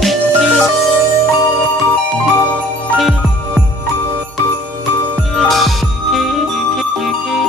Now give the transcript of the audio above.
(no speech)